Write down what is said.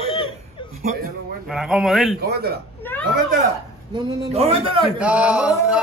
Ella no huele. Me la como de él. Cómetela. No. Cómetela. No, no, no, no. Cómetela. No.